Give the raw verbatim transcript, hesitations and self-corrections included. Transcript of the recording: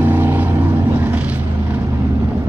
(no speech)